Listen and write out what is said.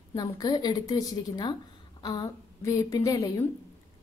നമുക്ക് എടുത്തു വെച്ചിരിക്കുന്ന വേപ്പിന്റെ ഇലയും